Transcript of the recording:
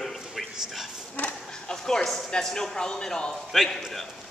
With the wait staff. Of course, that's no problem at all. Thank you, madame.